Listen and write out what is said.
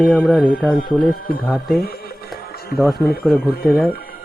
আমরা রিটার্ন চলে এসেছি ঘাটে। 10 মিনিট করে ঘুরতে যায়।